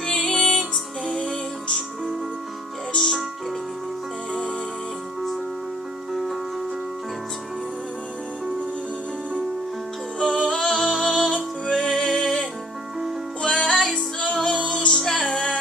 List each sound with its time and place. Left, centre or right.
0.0 s music: centre
0.4 s music: centre
1.0 s music: left
4.3 s music: left
10.1 s music: left
13.7 s music: centre
14.2 s music: centre